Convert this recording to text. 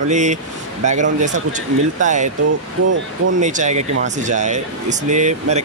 Family background जैसा कुछ मिलता है तो कौन नहीं चाहेगा कि वहाँ से जाए। इसलिए मैं।